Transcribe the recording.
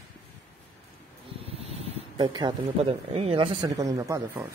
Peccato, mio padre. È la stessa di quando mio padre forse.